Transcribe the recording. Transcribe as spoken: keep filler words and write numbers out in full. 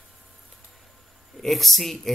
X C.